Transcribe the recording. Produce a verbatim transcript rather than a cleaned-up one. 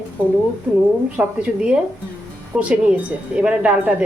হলুদ, নুন সব কিছু দিয়ে কষে নিয়েছে। এবারে ডালটা দেবে।